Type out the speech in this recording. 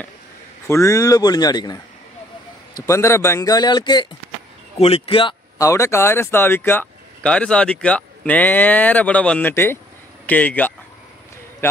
Full പൊളിഞ്ഞാടിക്കണേ. ഇപ്പം എന്താ പറയുക, ബംഗാളികൾക്ക് കുളിക്കുക, അവിടെ കാര്യം സ്ഥാപിക്കുക, കാര്യം സാധിക്കുക, നേരെ ഇവിടെ വന്നിട്ട് കേൾക്കുക.